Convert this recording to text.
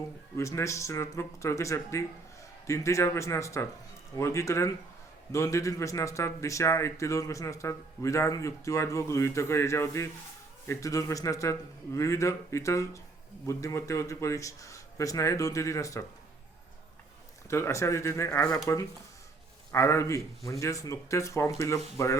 विश्लेषणात्मक तर्कशक्ती 3 ते 4 प्रश्न असतात. वर्गीकरण 2 ते 3 प्रश्न असतात. दिशा 1 ते 2 प्रश्न असतात. विधान, युक्तिवाद व गृहीतक याच्यावरती 1 ते 2 प्रश्न असतात. विविध इतर बुद्धिमत्तेवरती प्रश्न आहे 2 ते 3 असतात. तर अशा रीतीने आज आपण RRB म्हणजेच नुकतेच form fill up भरायला.